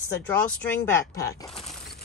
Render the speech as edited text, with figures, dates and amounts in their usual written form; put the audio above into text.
It's the drawstring backpack.